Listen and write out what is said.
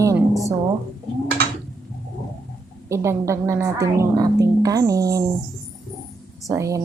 So, idagdag na natin yung ating kanin. So, ayan.